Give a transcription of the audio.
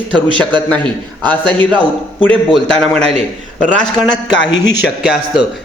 ठरू शकत नाही, असंही राऊत पुढे बोलताना म्हणाले. राजकारणात काहीही शक्य असतं.